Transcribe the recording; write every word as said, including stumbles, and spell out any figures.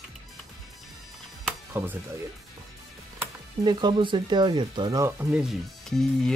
かぶせてあげる。で、かぶせてあげたら、ネジティー